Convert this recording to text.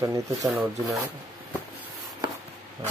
নিতে চান অরিজিনাল।